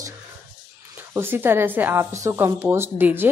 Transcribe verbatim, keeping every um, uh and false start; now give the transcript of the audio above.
उसी तरह से आप इसको कंपोस्ट दीजिए।